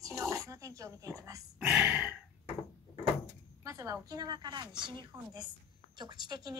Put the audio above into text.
地の明日の天気を見ていきます。まずは沖縄から西日本です。局地的に。